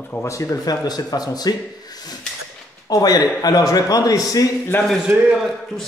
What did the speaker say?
On va essayer de le faire de cette façon-ci. On va y aller. Alors, je vais prendre ici la mesure tout